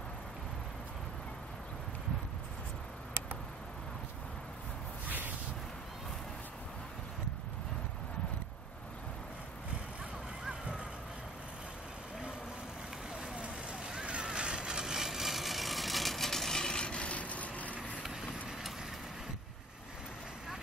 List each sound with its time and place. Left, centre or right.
13.3 s vehicle: right; by 16.8 s centre
16.8 s rub: left
18.0 s vehicle: centre